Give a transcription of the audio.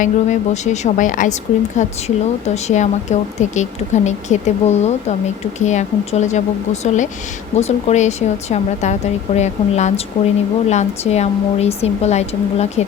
রুমে বসে সবাই আইসক্রিম খাচ্ছিল, তো সে আমাকে ওর থেকে একটুখানি খেতে বলল। তো আমি একটু খেয়ে এখন চলে যাব গোসলে। গোসল করে এসে হচ্ছে আমরা তাড়াতাড়ি করে এখন লাঞ্চ করে নিব। লাঞ্চে আম্মুর এই সিম্পল আইটেমগুলো খেতে।